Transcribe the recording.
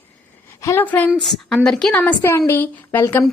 Hello friends, అందరికీ నమస్తే అండి. Welcome.